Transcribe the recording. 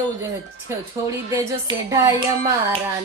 એવું જ છોડી દેજો સેઢાઈ અમારા.